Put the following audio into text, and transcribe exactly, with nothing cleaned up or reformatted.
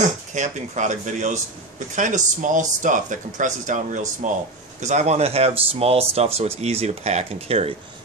camping product videos with kind of small stuff that compresses down real small, because I want to have small stuff so it's easy to pack and carry.